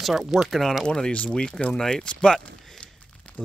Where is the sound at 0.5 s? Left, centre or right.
Centre.